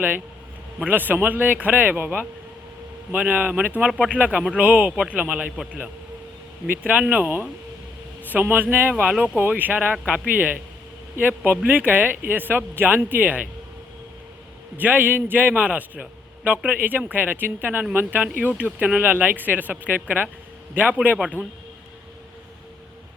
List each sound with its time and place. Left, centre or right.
0.9 s a man's voice: right
6.7 s a man's voice: centre
9.4 s a man's voice: right
14.8 s a man's voice: right
21.4 s a man's voice: left